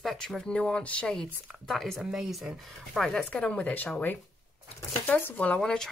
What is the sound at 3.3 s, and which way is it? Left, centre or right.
Speech, left.